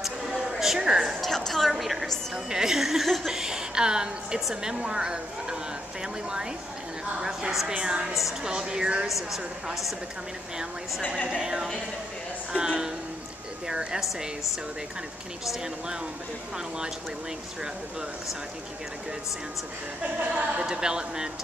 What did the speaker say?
Sure. Tell our readers. Okay. It's a memoir of family life, and it roughly spans 12 years of sort of the process of becoming a family, settling down. They're essays, so they kind of can each stand alone, but they're chronologically linked throughout the book, so I think you get a good sense of the development.